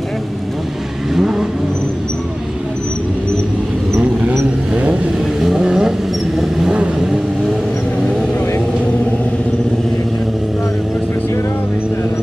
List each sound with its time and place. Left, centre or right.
1.1 s vehicle: centre
5.6 s vehicle: centre